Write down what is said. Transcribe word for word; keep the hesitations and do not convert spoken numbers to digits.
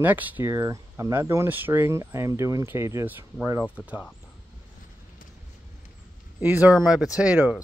Next year, I'm not doing a string, I am doing cages right off the top. These are my potatoes.